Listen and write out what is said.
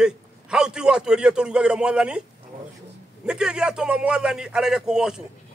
Hau tiho atwĩrire tũrugagĩra Mwathani. Nĩkĩ gĩatũma Mwathani arege kũgocwo?